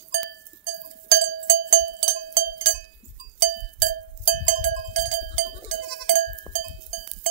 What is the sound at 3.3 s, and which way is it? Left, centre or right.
Music, right.